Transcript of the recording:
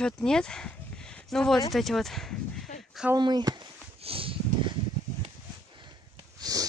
Нет. Ну вот эти вот холмы.